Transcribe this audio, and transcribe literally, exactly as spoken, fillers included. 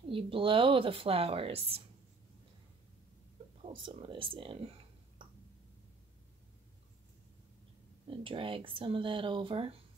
You blow the flowers. Pull some of this in and drag some of that over.